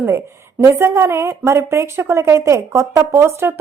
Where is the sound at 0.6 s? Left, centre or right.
Right.